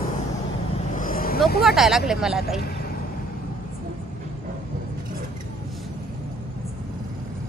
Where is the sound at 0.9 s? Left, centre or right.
Left.